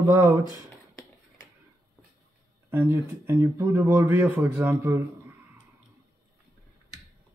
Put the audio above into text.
Out and you put the bulb here, for example.